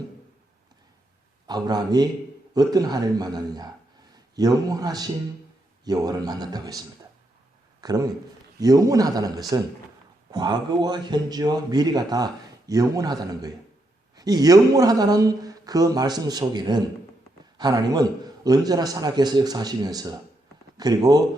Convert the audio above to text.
아브라함이 어떤 하나님을 만났느냐? 영원하신 여호와를 만났다고 했습니다. 그러면 영원하다는 것은 과거와 현재와 미래가 다 영원하다는 거예요. 이 영원하다는 그 말씀 속에는 하나님은 언제나 살아계셔 역사하시면서 그리고